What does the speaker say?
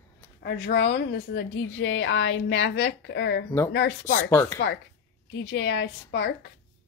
Our drone, this is a DJI Mavic, or no, Spark. DJI Spark.